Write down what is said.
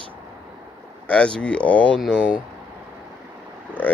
As we all know, right?